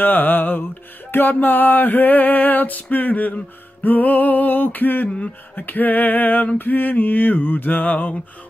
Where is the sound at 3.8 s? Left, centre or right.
Left.